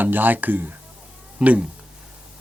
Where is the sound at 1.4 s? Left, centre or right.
Right.